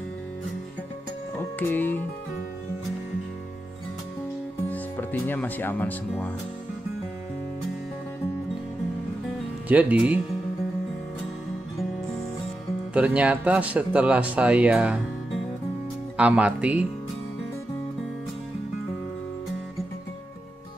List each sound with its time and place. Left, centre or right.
1.6 s speech: centre
4.6 s speech: centre
9.7 s speech: centre
12.9 s speech: centre
16.2 s speech: centre